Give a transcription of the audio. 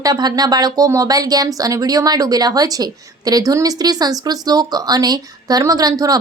મોટાભાગના બાળકો mobile games અને વિડીયોમાં ડૂબેલા હોય છે, ત્યારે ધૂન મિસ્ત્રી સંસ્કૃત શ્લોક અને ધર્મગ્રંથોનો.